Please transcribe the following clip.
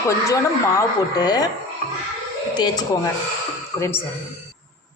கொஞ்சோண்டு மாவு போட்டு தேய்ச்சிக்கோங்க. ஒரே நிமிஷம்.